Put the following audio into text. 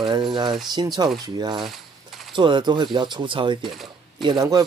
然啊，新创局啊，做的都会比较粗糙一点哦，也难怪。